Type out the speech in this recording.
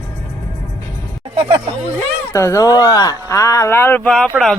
તો જો આ લાલભા આપણા.